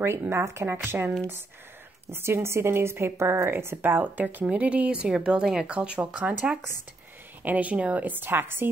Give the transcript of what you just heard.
Great math connections. The students see the newspaper. It's about their community, so you're building a cultural context. And as you know, it's tax season.